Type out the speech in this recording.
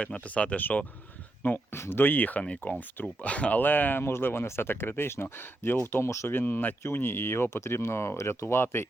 Написати, що, ну, доїханий комф труп, але, можливо, не все так критично. Діло в тому, що він на тюні і його потрібно рятувати.